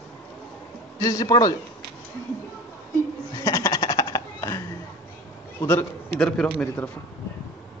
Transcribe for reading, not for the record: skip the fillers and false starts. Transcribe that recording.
जी जी, पकड़ो। उधर इधर फिरो मेरी तरफ।